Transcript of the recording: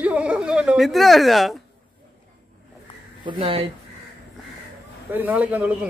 நித்ரா வருதா? Good night. சரி, நாளைக்கு வந்து எழுப்புங்க.